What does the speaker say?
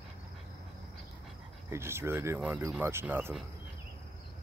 He just really didn't want to do much of nothing.